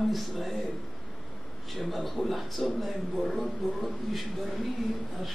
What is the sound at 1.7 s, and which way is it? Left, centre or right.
A man's voice, centre.